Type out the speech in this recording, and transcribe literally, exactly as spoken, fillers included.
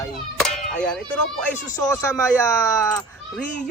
Ayan, ito raw po ay suso sa may ah, Rio.